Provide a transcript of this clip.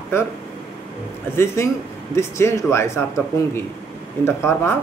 After listening this changed voice of the Pungi in the form of